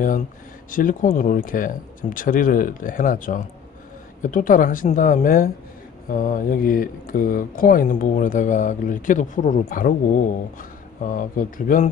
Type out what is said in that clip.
실리콘으로 이렇게 지금 처리를 해놨죠. 또 따라 하신 다음에 여기 그 코어 있는 부분에다가 리퀴드 프로를 바르고 그 주변.